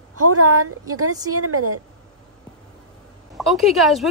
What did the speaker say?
Hold on, you're gonna see in a minute. Okay guys, we're